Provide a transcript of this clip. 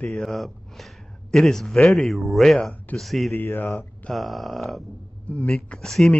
It is very rare to see the